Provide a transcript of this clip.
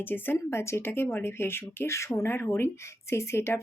বা যেটাকে বলে ফেসবুকে সোনার হরিণ, সেই সেট।